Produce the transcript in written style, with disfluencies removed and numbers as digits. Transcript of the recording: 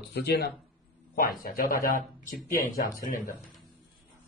直接呢画一下，教大家去变一下成人的。